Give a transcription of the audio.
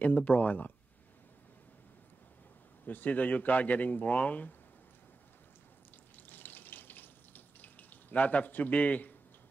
In the broiler. You see the yuca getting brown. That have to be